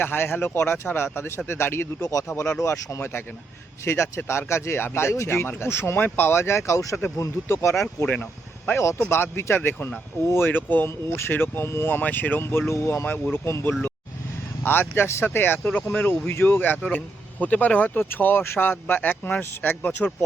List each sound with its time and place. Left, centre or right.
0.0 s speech: left
2.0 s speech: left
3.0 s speech: left
3.8 s speech: left
8.0 s speech: centre
9.0 s speech: left